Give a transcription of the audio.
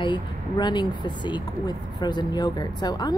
Running physique with frozen yogurt. So I'm